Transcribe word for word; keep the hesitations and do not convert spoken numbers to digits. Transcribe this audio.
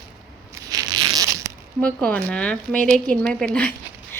เมื่อก่อนนะ ไม่ได้กินไม่เป็นไร